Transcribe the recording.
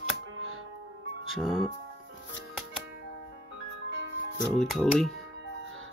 Chop. Rolycoly.